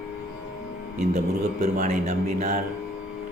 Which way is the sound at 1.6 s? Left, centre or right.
Right.